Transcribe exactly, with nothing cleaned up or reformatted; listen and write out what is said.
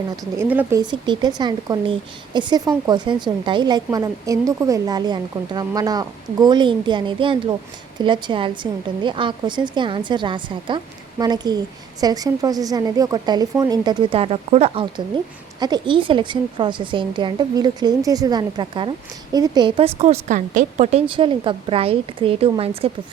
అవుతుంది. ఇందులో basic details and కొన్ని essay form questions ఉంటాయి. లైక్ మనం ఎందుకు వెళ్ళాలి అనుకుంటున్నాం, మన గోల్ ఏంటి అనేది అందులో ఫిలప్ చేయాల్సి ఉంటుంది. ఆ క్వశ్చన్స్కి ఆన్సర్ రాశాక మనకి సెలక్షన్ ప్రాసెస్ అనేది ఒక టెలిఫోన్ ఇంటర్వ్యూ ద్వారా కూడా అవుతుంది. అయితే ఈ సెలక్షన్ ప్రాసెస్ ఏంటి అంటే, వీళ్ళు క్లెయిమ్ చేసే దాని ప్రకారం ఇది పేపర్ స్కోర్స్ కంటే పొటెన్షియల్ ఇంకా బ్రైట్ క్రియేటివ్ మైండ్స్కే.